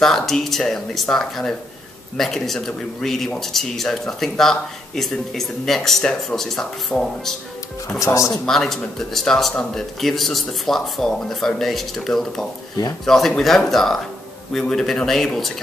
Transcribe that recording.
That detail and it's that kind of mechanism that we really want to tease out, and I think that is the next step for us, is that performance management that the STAR standard gives us the platform and the foundations to build upon. Yeah. So I think without that, we would have been unable to.